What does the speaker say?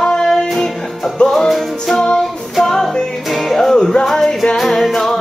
บนท้องฟ้าไม่มีอะไรแน่นอน